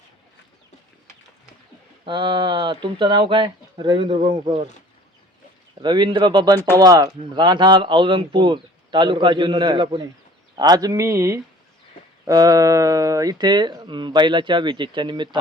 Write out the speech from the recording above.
तुमचं नाव काय? रवींद्र बाबू पवार. रवींद्र बबन पवार, राहणार औरंगपूर, तालुका जुन्नर, जिल्हा पुणे. आज मी इथे बैलाच्या विजेच्या निमित्त.